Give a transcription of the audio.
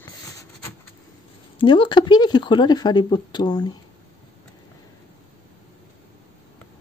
Devo capire che colore fare i bottoni.